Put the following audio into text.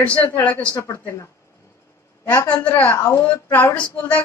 ಅಂತ ಹೇಳಕ್ ಇಷ್ಟಪಡ್ತೇನೆ ನಾ. ಯಾಕಂದ್ರ ಅವು ಪ್ರೈವೇಟ್ ಸ್ಕೂಲ್ದಾಗ.